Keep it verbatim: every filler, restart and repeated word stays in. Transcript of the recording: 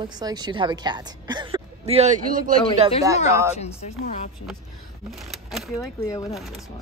Looks like she'd have a cat. Leah, you look like you'd have oh, wait, there's more that dog. Options. There's more options. I feel like Leah would have this one.